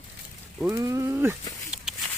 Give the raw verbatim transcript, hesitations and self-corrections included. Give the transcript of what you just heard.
อื้อ